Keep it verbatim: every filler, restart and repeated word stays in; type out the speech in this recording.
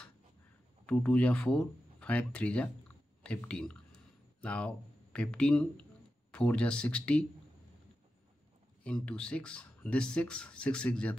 two two ja four, five three ja fifteen. Now fifteen four ja sixty into six, this six, six six ja.